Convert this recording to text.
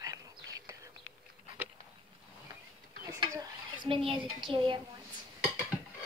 This is as many as you can carry at once.